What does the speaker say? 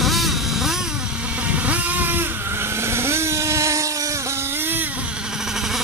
(no speech)